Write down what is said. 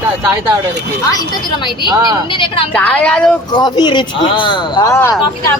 చాయ్ తాగడానికి. ఇంత దూరం ఇది? నేను ఉండేది ఎక్కడ? చాయ్ కాదు, coffee, rich. Coffee.